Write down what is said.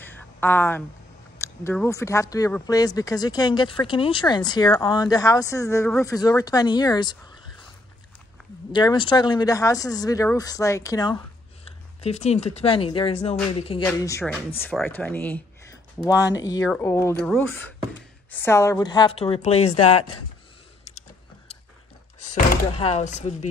The roof would have to be replaced because you can't get freaking insurance here on the houses that the roof is over 20 years. They're even struggling with the houses with the roofs like, 15 to 20. There is no way we can get insurance for a 21-year-old roof. Seller would have to replace that. So the house would be